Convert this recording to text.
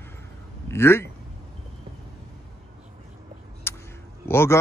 Yay. Well, guys.